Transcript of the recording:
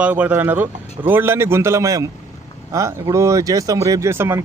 బాగుపడతారన్నారు. రోడ్లన్నీ గుంతలమయం. ఇప్పుడు చేస్తాం, రేపు చేస్తాం.